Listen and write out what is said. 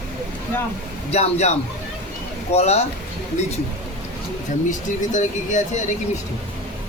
জাম। জাম, জাম, কলা, লিচু। আচ্ছা, মিষ্টির ভিতরে কি কি আছে? এটা কি মিষ্টি?